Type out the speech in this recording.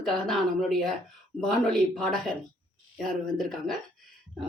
அதுக்காக தான் நம்மளுடைய வானொலி பாடகர் யார் வந்திருக்காங்க.